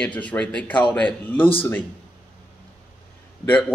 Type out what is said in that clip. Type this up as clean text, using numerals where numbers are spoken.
Interest rate. They call that loosening.